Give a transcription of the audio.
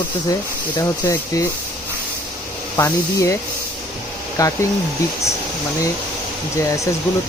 করতেছে। এটা হচ্ছে একটি পানি দিয়ে কাটিং ডিস্ক, মানে যে এসএসগুলো।